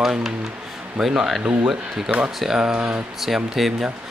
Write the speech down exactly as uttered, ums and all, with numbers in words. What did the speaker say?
Mấy loại nu ấy thì các bác sẽ xem thêm nhé.